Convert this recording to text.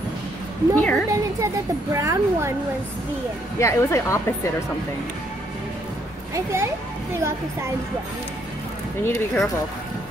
Here. No, But then it said that the brown one was the... Yeah, it was like opposite or something. I feel like they got the signs wrong. You need to be careful.